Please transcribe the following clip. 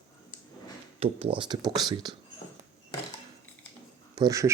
Топласт епоксид. Перший.